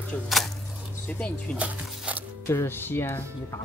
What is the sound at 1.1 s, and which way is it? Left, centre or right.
Speech, left.